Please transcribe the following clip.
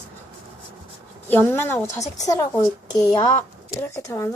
옆면하고 다 색칠하고 올게요. 이렇게 다 완성.